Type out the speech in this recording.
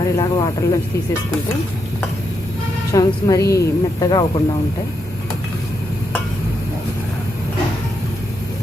ఇలాగ వాటర్లోంచి తీసేసుకుంటే చంక్స్ మరీ మెత్తగా అవ్వకుండా ఉంటాయి.